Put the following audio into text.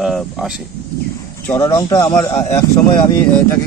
আসে? চড়া রংটা আমার এক সময় আমি এটাকে।